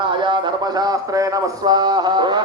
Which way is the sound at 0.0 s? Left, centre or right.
Centre.